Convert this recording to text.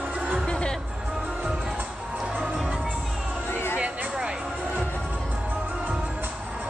He's getting it right.